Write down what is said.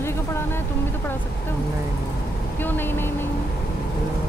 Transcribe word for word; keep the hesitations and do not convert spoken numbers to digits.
मुझे क्यों पढ़ाना है, तुम भी तो पढ़ा सकते हो। नहीं। क्यों नहीं नहीं नहीं?